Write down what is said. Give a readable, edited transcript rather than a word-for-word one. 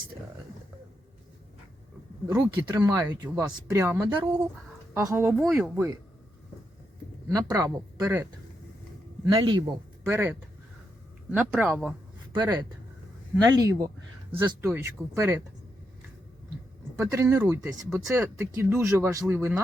Руки тримають у вас прямо дорогу, а головою ви направо вперед, наліво вперед, направо вперед, наліво за стоечку вперед. Потренуйтесь, бо це такий дуже важливий.